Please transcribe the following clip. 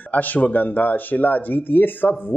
अश्वगंधा, शिलाजीत, ये सब।